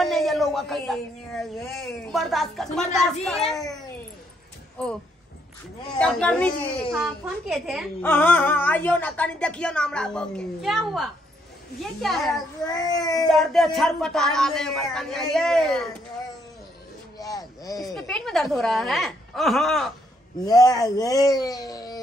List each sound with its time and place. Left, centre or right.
0.0 s speech: centre
4.8 s speech: centre
5.9 s speech: centre
8.0 s speech: centre
12.7 s speech: centre
13.3 s speech: centre
17.2 s a sound: centre
17.9 s speech: centre
20.3 s speech: centre